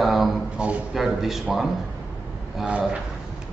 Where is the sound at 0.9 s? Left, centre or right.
Centre.